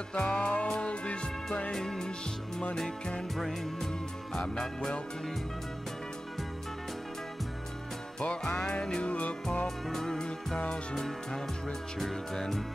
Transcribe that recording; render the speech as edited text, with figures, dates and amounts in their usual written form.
With all these things money can bring, I'm not wealthy, for I knew a pauper 1,000 times richer than